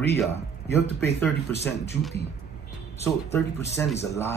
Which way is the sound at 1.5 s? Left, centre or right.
Left.